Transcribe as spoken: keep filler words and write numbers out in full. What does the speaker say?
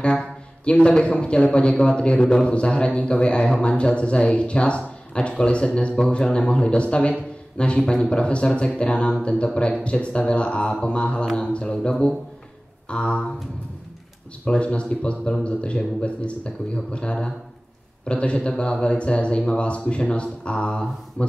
Tímto bychom chtěli poděkovat i Rudolfu Zahradníkovi a jeho manželce za jejich čas, ačkoliv se dnes bohužel nemohli dostavit, naší paní profesorce, která nám tento projekt představila a pomáhala nám celou dobu, a společnosti Postbellum za to, že vůbec něco takového pořádá, protože to byla velice zajímavá zkušenost a moc.